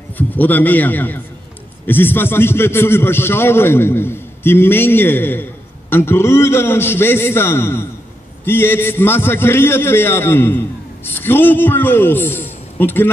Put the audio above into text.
Oder mehr. Es ist fast nicht mehr zu überschauen, die Menge an Brüdern und Schwestern, die jetzt massakriert werden, skrupellos und